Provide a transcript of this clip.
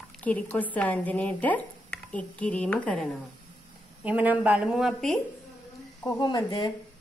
කිරිකොස් ව්‍යංජනයට එක් කිරීම කරනවා. එහෙමනම් බලමු අපි කොහොමද.